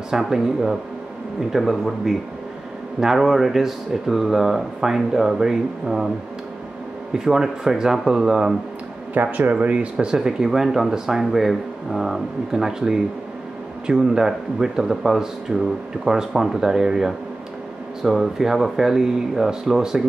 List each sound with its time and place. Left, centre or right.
0.1 s speech: centre
7.2 s speech: centre
9.1 s speech: right
9.9 s speech: centre